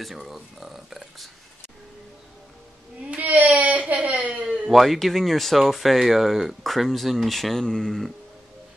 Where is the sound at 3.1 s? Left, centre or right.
Right.